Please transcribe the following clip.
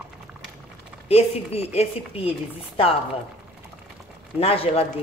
Esse pires estava na geladeira.